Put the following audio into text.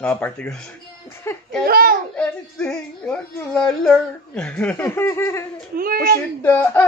No, party girls. Can't feel anything. What will I learn? Push it the